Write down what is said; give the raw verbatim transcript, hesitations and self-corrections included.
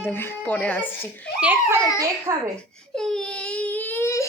দেবে, পরে আসছি। কেক খাবে, কেক খাবে।